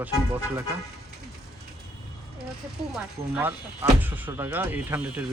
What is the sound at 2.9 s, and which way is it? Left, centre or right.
Speech, centre.